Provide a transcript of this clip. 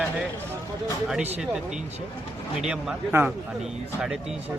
आहे 250 ते 300 मीडियम माल आणि 350.